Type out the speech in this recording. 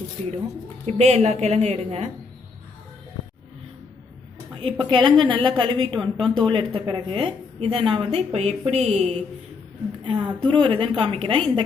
சுற்றிடும். இப்படியே எல்லா கிழங்கும் எடுங்க. இப்போ கிழங்கு நல்லா கழுவிட்டு வந்துட்டோம். தோல் எடுத்த பிறகு இதை நான் வந்து இப்போ எப்படி துருவுறதுன்னு காமிக்கிறேன். இந்த